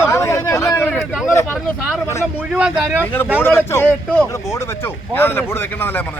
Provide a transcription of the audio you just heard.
ഞങ്ങൾ പറഞ്ഞു, സാറ് പറഞ്ഞ മുഴുവൻ കാര്യം നിങ്ങൾ ബോർഡ് ഞങ്ങൾ വെച്ചോ? കേട്ടു. നിങ്ങൾ ബോർഡ് വെച്ചോ? ഞാനല്ല ബോർഡ് വെക്കണമെന്നല്ലേ പറഞ്ഞത്.